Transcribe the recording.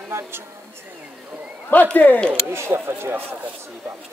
Mannaggia miseria. Matteo! Riesci a far girare sta cazzo di palla?